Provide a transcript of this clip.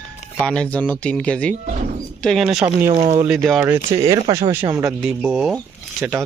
পানের জন্য 3 কেজি। তো এখানে সব নিয়মাবলী দেওয়া রয়েছে। এর পাশাপাশি আমরা দিব সেটা।